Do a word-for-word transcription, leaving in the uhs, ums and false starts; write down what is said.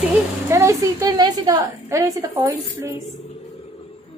See? Can I see? Can I see the, can I see the coins, please?